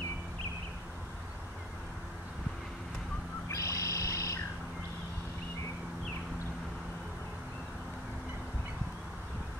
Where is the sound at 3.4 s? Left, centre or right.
Left.